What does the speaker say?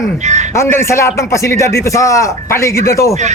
Hanggang sa lahat ng pasilidad dito sa paligid na to.